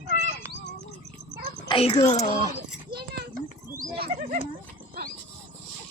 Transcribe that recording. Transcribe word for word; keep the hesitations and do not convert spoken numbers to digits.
आई ग.